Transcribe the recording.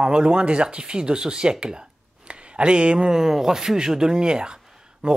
Loin des artifices de ce siècle. Elle est mon refuge de lumière, mon